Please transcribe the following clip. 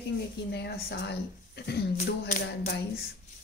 देखेंगे कि नया साल 2022।